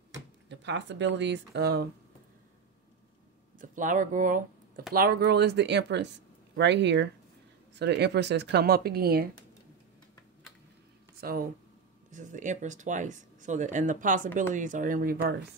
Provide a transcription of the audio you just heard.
The possibilities of the flower girl. The flower girl is the Empress right here. So the Empress has come up again. So this is the Empress twice. And the possibilities are in reverse.